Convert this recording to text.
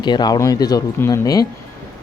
రావడం అయితే జరుగుతుందండి.